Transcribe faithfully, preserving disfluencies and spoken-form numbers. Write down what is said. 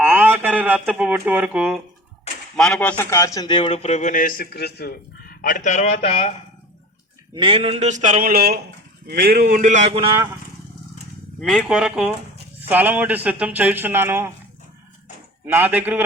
ఆఖరి రక్తపు బొట్టు వరకు మన కోసం కార్చిన దేవుడు ప్రభువైన యేసుక్రీస్తు. అటు తర్వాత నేనుండు స్థలములో మీరు ఉండులాగున మీ కొరకు స్థలముటి సిద్ధం చేయుచున్నాను. నా దగ్గరకు.